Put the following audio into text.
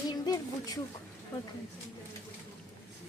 21,5. Bakın.